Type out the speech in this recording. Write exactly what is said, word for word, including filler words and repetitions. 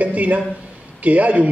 Argentina, que hay un